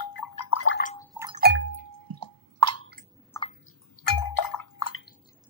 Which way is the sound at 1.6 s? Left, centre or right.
Right.